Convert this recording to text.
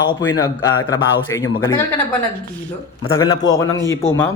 Ako po yung nagtrabaho sa inyo. Magaling. Matagal ka na ba naghihilot? Matagal na po ako nang hipo, ma'am.